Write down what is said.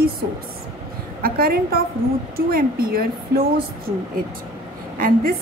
Source. A current of root 2 ampere flows through it, and this